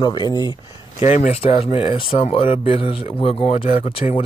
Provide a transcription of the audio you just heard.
Of any gaming establishment and some other business, we're going to have to continue with.